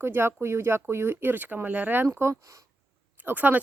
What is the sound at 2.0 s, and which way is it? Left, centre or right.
Speech, right.